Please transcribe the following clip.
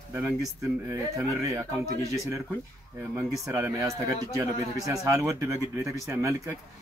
በመንግስትም ተምሬ accounting ይዤ ስለሄድኩኝ መንግስት ስራ ለመያዝ ተገድጃለሁ። ቤተክርስቲያን ሳልወድ በግድ ቤተክርስቲያን መልቀቅ።